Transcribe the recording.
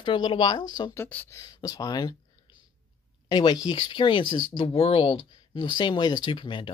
a little while, so that's fine. Anyway, he experiences the world in the same way that Superman does.